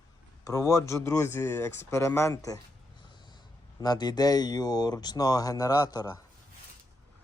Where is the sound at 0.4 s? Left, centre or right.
Centre.